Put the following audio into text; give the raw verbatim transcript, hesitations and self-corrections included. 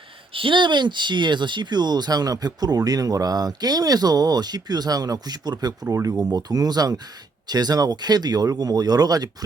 시네벤치에서 CPU 사용량 백 퍼센트 올리는 거랑 게임에서 CPU 사용량 구십 퍼센트 백 퍼센트 올리고 뭐 동영상 재생하고 캐드 열고 뭐 여러 가지.